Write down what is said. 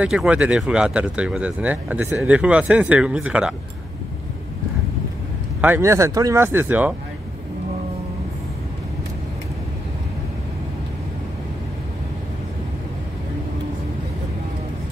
だけこうやってレフが当たるということですね。で、レフは先生自ら。はい、皆さん撮りますですよ。